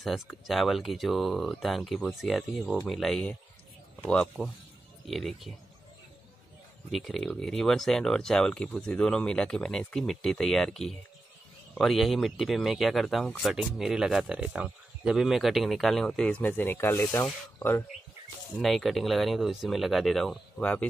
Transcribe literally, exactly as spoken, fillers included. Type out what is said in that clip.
चावल की जो धान की भूसी आती है वो मिलाई है, वो आपको ये देखिए दिख रही होगी। रिवर सैंड और चावल की भूसी दोनों मिला के मैंने इसकी मिट्टी तैयार की है। और यही मिट्टी पे मैं क्या करता हूँ, कटिंग मेरी लगाता रहता हूँ। जब भी मैं कटिंग निकालनी होती है इसमें से निकाल लेता हूँ और नई कटिंग लगानी हो तो इसी में लगा देता हूँ वापस।